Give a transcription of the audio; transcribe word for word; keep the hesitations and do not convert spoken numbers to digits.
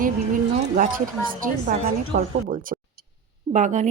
বিভিন্ন গাছের হিস্ট্রি, বাগানের গল্প বলছে। বাগানে।